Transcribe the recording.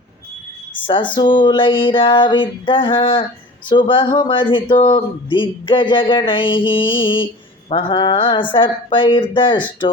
సశూలైరావిద్ధః సుబహుమధితో దిగ్గజగణైః మహాసర్పైర్దష్టో.